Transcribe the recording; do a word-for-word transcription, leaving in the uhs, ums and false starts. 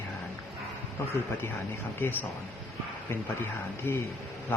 หาริย์ ก็คือปาฏิหาริย์ในคำเทศสอน เป็นปาฏิหาริย์ที่เรา